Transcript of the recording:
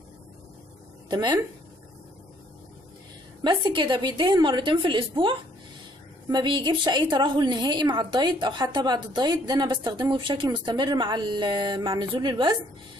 تمام. بس كده بيدهن مرتين في الأسبوع، ما بيجيبش اي ترهل نهائي مع الدايت أو حتى بعد الدايت. ده أنا بستخدمه بشكل مستمر مع نزول الوزن.